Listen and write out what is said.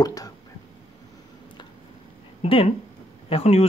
থাকবে। দেন এখন।